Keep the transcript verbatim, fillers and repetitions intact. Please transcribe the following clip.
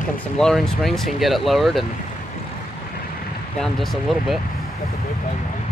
And some lowering springs can get it lowered and down just a little bit. Got the brake pad on.